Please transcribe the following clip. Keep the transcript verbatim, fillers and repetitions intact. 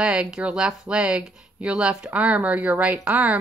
Leg, your left leg, your left arm, or your right arm.